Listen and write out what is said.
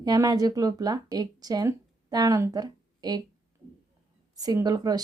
या मॅजिक लूपला एक चेन, त्यानंतर एक सिंगल क्रोशे.